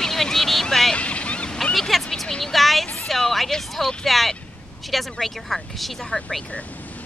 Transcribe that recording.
You and Dee Dee, but I think that's between you guys, so I just hope that she doesn't break your heart, because she's a heartbreaker.